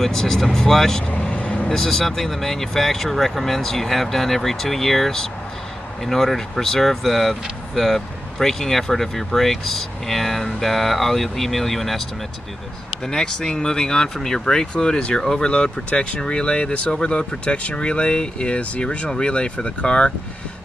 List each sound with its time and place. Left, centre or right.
0.0 s speech: centre
1.1 s vehicle: left
1.7 s speech: centre
13.0 s speech: centre